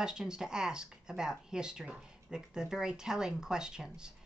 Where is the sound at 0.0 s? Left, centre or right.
Centre.